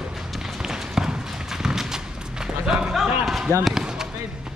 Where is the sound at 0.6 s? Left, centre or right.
Centre.